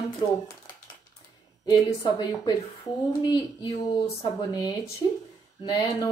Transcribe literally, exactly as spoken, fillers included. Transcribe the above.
Entrou. Ele só veio o perfume e o sabonete, né? Não.